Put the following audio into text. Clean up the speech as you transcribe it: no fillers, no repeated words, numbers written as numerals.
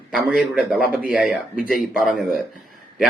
തമിഴരുടെ ദളപതിയായ വിജയ് പറഞ്ഞത്.